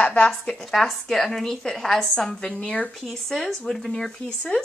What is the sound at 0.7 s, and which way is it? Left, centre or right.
Speech, centre.